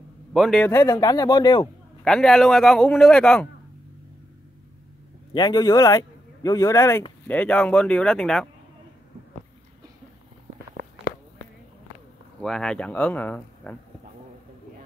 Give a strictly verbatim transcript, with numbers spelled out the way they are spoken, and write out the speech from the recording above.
Bon điều thế thằng Cảnh này, bon điều. Cảnh ra luôn rồi con, uống nước hay con. Giang vô giữa lại, vô giữa đá đi, để cho con bon điều đá tiền đạo. Qua hai trận ớn hả Cảnh.